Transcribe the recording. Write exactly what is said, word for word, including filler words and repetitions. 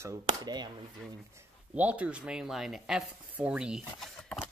So today I'm reviewing Walthers Mainline F forty.